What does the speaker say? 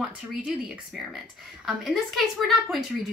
Want to redo the experiment. In this case, we're not going to redo